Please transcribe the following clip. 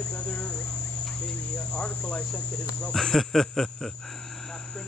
Whether the article I sent to his brother got printed.